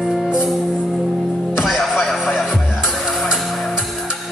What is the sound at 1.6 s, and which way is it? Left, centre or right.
Music, centre.